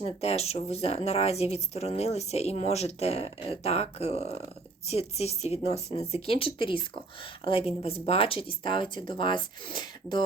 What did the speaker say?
На те, що ви наразі відсторонилися і можете так, ці всі відносини закінчити різко, але він вас бачить і ставиться до вас, до